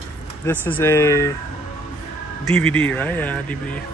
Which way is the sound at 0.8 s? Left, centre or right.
Centre.